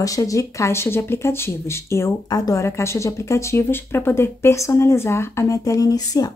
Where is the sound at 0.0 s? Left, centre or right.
Left.